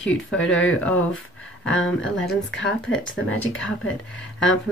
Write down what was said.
Cute photo of Aladdin's carpet, the magic carpet, from